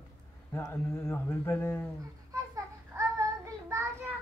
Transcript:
لا نروح بالبلد. هسه.